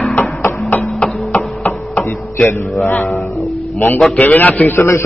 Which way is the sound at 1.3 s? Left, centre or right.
Left.